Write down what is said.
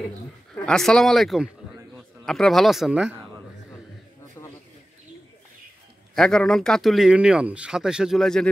আসসালামু আলাইকুম, আপনারা ভালো আছেন না? 11 নং কাতুলী ইউনিয়ন 27শে জুলাই যে।